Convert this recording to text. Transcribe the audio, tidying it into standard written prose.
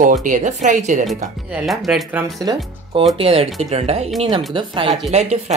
Coat ചെയ്ത് fry ചെയ്തെടുക്കാം. ഇതെല്ലാം ബ്രെഡ് ക്രംസിൽ കോട്ട് ചെയ്തെടുത്തിട്ടുണ്ട്. ഇനി നമുക്കിത് കട്ട്ലറ്റ് ഫ്രൈ.